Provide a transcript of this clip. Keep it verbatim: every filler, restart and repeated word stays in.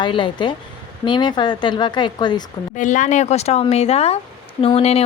Oil అయితే మేమే తెలియక ఎక్కువ తీసుకున్నాం. బెల్లాన్ని ఒక స్టవ్ మీద, నూనెని.